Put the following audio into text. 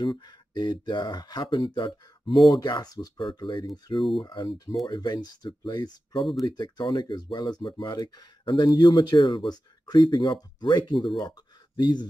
It happened that more gas was percolating through and more events took place, probably tectonic as well as magmatic, and then new material was creeping up, breaking the rock. These